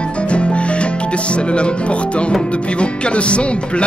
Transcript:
Qui décèle l'important depuis vos caleçons.